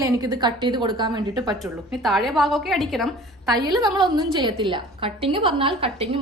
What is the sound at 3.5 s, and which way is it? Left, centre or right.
A woman's voice, centre.